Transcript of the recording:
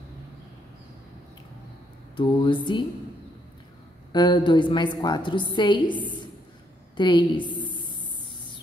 12, 2 mais 4, 6, 3.